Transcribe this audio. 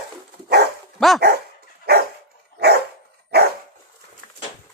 Ba.